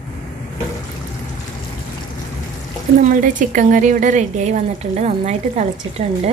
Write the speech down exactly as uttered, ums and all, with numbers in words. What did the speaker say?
നമ്മളുടെ ചിക്കൻ കറി ഇവിടെ റെഡിയായി വന്നിട്ടുണ്ട്. നന്നായിട്ട് തിളച്ചിട്ടുണ്ട്.